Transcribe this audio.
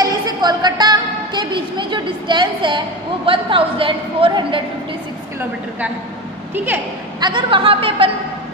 दिल्ली से कोलकाता के बीच में जो डिस्टेंस है वो 1456 किलोमीटर का है, ठीक है। अगर वहाँ पे अपन